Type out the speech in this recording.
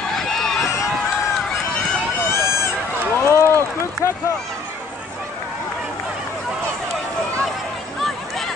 오, good tackle.